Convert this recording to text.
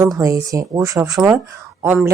হয়েছে। ও সবসময় অমলেট।